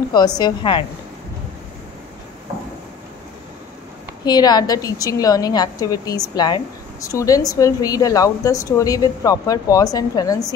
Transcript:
Cursive hand. Here are the teaching learning activities planned. Students will read aloud the story with proper pause and pronunciation.